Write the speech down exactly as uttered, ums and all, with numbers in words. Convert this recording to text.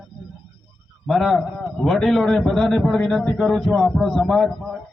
મારા વડીલોને બધાને પણ વિનંતી કરું છું, આપણો સમાજ.